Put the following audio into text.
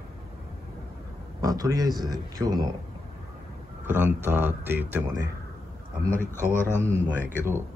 まあとりあえず今日のプランターって言ってもね、あんまり変わらんのやけど。